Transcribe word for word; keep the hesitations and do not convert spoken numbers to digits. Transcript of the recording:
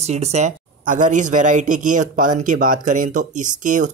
Seeds है। अगर इस वैरायटी के उत्पादन की बात करें तो इसके।